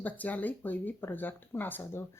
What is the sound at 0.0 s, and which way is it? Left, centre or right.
A woman's voice, left.